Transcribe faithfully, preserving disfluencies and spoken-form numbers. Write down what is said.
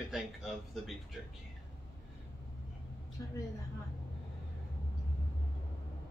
You think of the beef jerky? It's not really that hot.